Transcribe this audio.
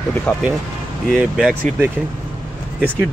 तो दिखाते हैं। ये बैक सीट देखें, इसकी।